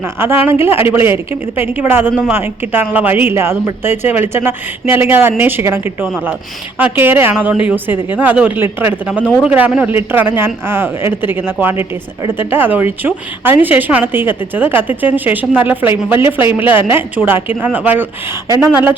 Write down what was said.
അതാണെങ്കിൽ അടിപൊളിയായിരിക്കും. ഇതിപ്പോൾ എനിക്കിവിടെ അതൊന്നും കിട്ടാനുള്ള വഴിയില്ല. അതും പ്രത്യേകിച്ച് വെളിച്ചെണ്ണ ഇനി അല്ലെങ്കിൽ അത് അന്വേഷിക്കണം കിട്ടുമോ എന്നുള്ളത്. കേരയാണ് അതുകൊണ്ട് യൂസ് ചെയ്തിരിക്കുന്നത്. അത് 1 ലിറ്റർ എടുത്തിട്ട്, അപ്പോൾ 100 ഗ്രാമിന് 1 ലിറ്ററാണ് ഞാൻ എടുത്തിരിക്കുന്നത് ക്വാണ്ടിറ്റീസ്. എടുത്തിട്ട് അതൊഴിച്ചു. അതിന് ശേഷമാണ് തീ കത്തിച്ചത്. കത്തിച്ചതിന് ശേഷം നല്ല ഫ്ലെയിം, വലിയ ഫ്ലെയിമിൽ തന്നെ ചൂടാക്കി. എണ്ണ നല്ല